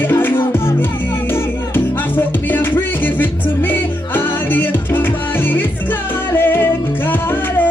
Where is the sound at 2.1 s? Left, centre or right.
Left.